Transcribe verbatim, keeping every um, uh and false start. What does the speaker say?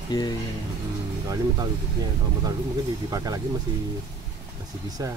Iya, iya. Hmm, kalau ini metal duduknya, kalau metal duduk mungkin dipakai lagi masih masih bisa.